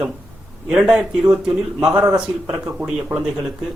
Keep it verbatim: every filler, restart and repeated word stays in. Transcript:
இரண்டாயிரத்தி இருபத்தி ஒன்றில் மகர ராசியில் பிறக்கக்கூடிய குழந்தைகளுக்கு.